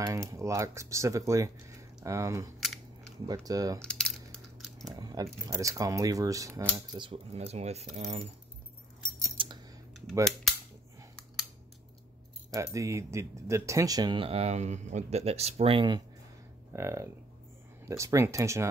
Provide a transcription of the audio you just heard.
Lock specifically, but I just call them levers because that's what I'm messing with. But the tension, that spring tension.